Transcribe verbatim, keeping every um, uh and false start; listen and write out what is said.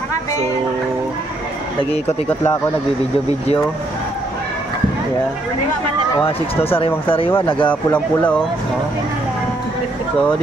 So, nag-iikot-ikot lang ako, nagbi-video-video. Yeah. one six two, sariwang sariwa, nagapulang-pula oh. Oh. So,